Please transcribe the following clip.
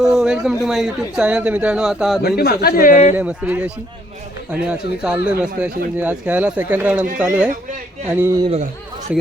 Welcome to my YouTube channel. तर मित्रांनो, आता नवीन दिवसाची सुरुवात झालेली आहे मस्तपैकी अशी आणि आज मी चाललो आहे मस्त अशी, म्हणजे आज खेळायला सेकंड राऊंड आमचं चालू आहे. आणि बघा सगळे.